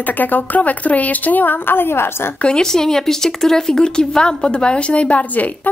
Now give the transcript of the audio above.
Tak jako krowę, której jeszcze nie mam, ale nieważne. Koniecznie mi napiszcie, które figurki Wam podobają się najbardziej.